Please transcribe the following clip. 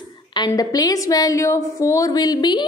And the place value of 4 will be